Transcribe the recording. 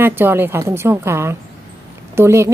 น้าจอเลยค่ะท่านผู้ชมค่ะ ตัวเลข